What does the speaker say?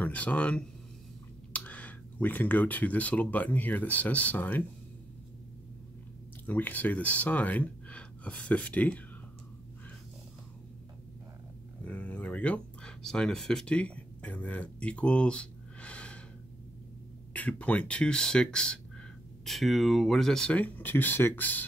Turn this on. We can go to this little button here that says sine, and we can say the sine of 50. There we go. Sine of 50, and that equals 2.262, what does that say?